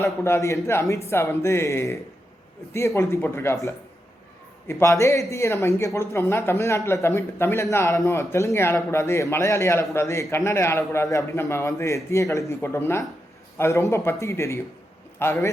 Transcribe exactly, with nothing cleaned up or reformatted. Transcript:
ஆளக்கூடாது என்று அமித்ஷா வந்து தீயை கொளுத்தி போட்டிருக்காப்புல. இப்போ அதே தீயை நம்ம இங்கே கொளுத்துனோம்னா தமிழ்நாட்டில் தமிழ் தமிழன் தான் ஆளணும், தெலுங்கை ஆளக்கூடாது, மலையாளி ஆளக்கூடாது, கன்னடை ஆளக்கூடாது அப்படின்னு நம்ம வந்து தீயை கொளுத்தி போட்டோம்னா அது ரொம்ப பற்றிக்கிட்டு எரியும். ஆகவே.